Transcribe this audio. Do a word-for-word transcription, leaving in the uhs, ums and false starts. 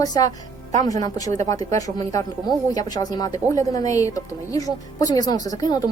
Там вже нам почали давати першу гуманітарну допомогу. Я почала знімати огляди на неї, тобто на їжу. Потім я знову все закинула, тому.